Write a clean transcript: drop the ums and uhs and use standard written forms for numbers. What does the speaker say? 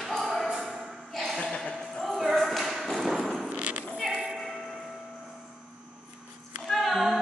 Over. Yes. Over. Here. Hello.